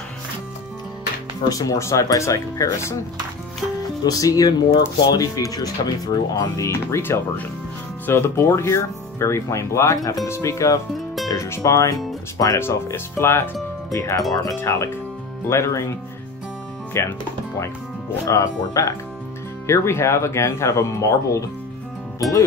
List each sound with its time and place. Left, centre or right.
1.5 s speech: left
4.0 s speech: left
13.9 s speech: left
14.5 s speech: left
18.2 s speech: left